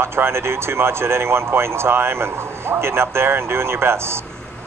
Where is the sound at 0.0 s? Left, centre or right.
Right.